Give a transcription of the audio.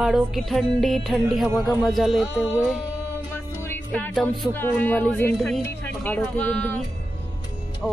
पहाड़ों की ठंडी ठंडी हवा का मजा लेते हुए, एकदम सुकून वाली जिंदगी, पहाड़ों की जिंदगी।